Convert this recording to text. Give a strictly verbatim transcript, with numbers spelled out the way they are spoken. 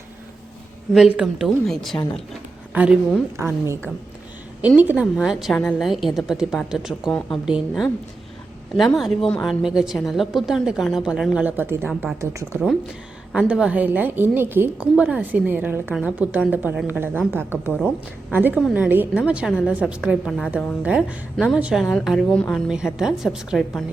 Welcome to my channel அறிவோம் ஆன்மீகம். இன்றைக்கி நம்ம சேனலில் எதை பற்றி பார்த்துட்ருக்கோம் அப்படின்னா, நம்ம அறிவோம் ஆன்மீக சேனலில் புத்தாண்டுக்கான பலன்களை பற்றி தான் பார்த்துட்ருக்குறோம். அந்த வகையில் இன்றைக்கி கும்பராசி நேயர்களுக்கான புத்தாண்டு பலன்களை தான் பார்க்க போகிறோம். அதுக்கு முன்னாடி நம்ம சேனலை சப்ஸ்கிரைப் பண்ணாதவங்க நம்ம சேனல் அறிவோம் ஆன்மீகத்தை சப்ஸ்கிரைப் பண்ணி.